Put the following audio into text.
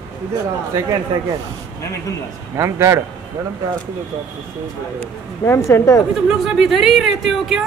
इधर। Second second. Ma'am एकदम last. Ma'am third. Madam प्यार से देखो आप। Ma'am centre. अभी तुम लोग सब इधर ही रहते हो क्या?